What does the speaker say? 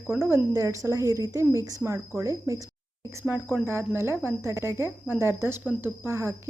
ಒಂದೆರಡು ಸಲ ಈ ರೀತಿ ಮಿಕ್ಸ್ ಮಾಡ್ಕೊಳ್ಳಿ. ಮಿಕ್ಸ್ ಮಾಡ್ಕೊಂಡಾದಮೇಲೆ ಒಂದು ತಟ್ಟೆಗೆ ಒಂದು ಅರ್ಧ ಸ್ಪೂನ್ ತುಪ್ಪ ಹಾಕಿ.